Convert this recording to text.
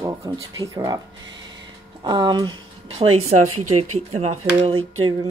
Welcome to pick her up. Please, though, if you do pick them up early, do remember.